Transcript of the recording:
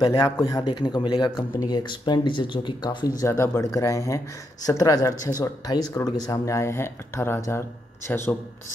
पहले आपको यहाँ देखने को मिलेगा कंपनी के एक्सपेंडिचर जो कि काफ़ी ज़्यादा बढ़कर आए हैं, 17,628 करोड़ के सामने आए हैं 18,600।